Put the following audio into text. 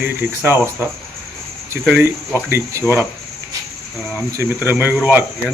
ठीक 6 वाजता चितळी वाकडी शिवारात आमचे मित्र मयूर वाघ.